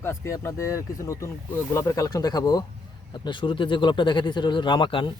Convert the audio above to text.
আজকে আপনাদের কিছু নতুন গোলাপের কালেকশন দেখাবো। আপনার শুরুতে যে গোলাপটা দেখাচ্ছি সেটা হলো রামাকান।